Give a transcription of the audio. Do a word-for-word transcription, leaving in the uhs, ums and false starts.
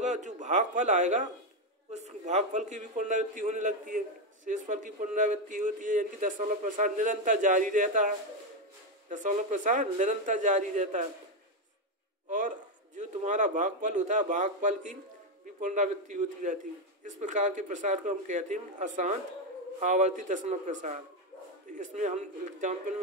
जो भागफल आएगा उस भागफल की भी पुनरावृत्ति होने लगती है, शेषफल की पुनरावृत्ति होती है, यानी कि दशमलव प्रसार निरंतर जारी रहता है, दशमलव प्रसार निरंतर जारी रहता है। और जो तुम्हारा भागफल होता है, भागफल की भी पुनरावृत्ति होती रहती है। इस प्रकार के प्रसार को हम कहते हैं अशांत आवर्ती दशमलव प्रसार। तो इसमें हम एग्जाम्पल।